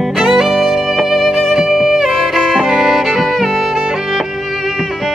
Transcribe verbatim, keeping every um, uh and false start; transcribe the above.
(no speech)